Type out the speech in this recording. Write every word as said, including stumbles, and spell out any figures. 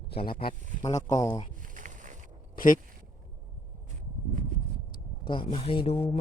สารพัดมะละกอ พริก ก็มาให้ดู